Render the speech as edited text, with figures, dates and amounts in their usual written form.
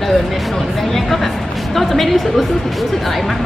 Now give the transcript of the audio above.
เดินในถนนอะไรเงี้ยก็แบบก็จะไม่ได้รู้สึกอะไรมาก